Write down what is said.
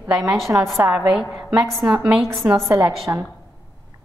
Dimensional survey makes no selection.